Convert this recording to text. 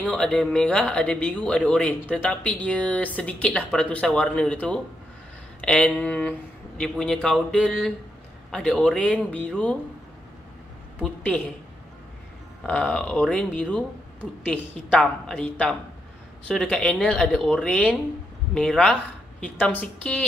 Tengok ada merah, ada biru, ada orange. Tetapi dia sedikit lah peratusan warna dia tu. And dia punya caudal ada orange, biru, putih. Orange, biru, putih, hitam. Ada hitam. So dekat anal ada orange, merah, hitam sikit.